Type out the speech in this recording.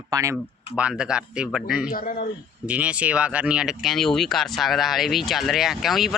آپاں نے بند کرتے وڈھنے۔ جیہنے سیوا کرنی آ ڈکیاں دی، اوہ وی کر سکدا، ہلے وی چل رہیا۔ کیوں جی؟